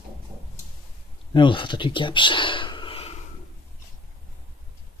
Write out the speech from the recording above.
Now we'll fit the two caps.